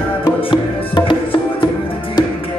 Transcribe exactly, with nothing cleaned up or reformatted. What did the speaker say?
So I do the.